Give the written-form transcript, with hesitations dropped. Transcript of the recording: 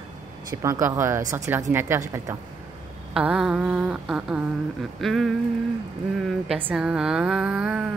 J'ai pas encore sorti l'ordinateur, j'ai pas le temps. Ah, ah, ah, personne.